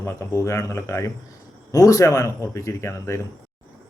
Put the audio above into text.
പോവുകയാണെന്നുള്ള കാര്യം 100% ഉറപ്പിച്ചിരിക്കുകയാണ്. എന്തായാലും.